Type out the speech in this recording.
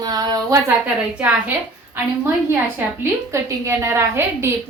वजा करायची आहे आणि मग ही अशी आपली कटिंग येणार आहे डीप.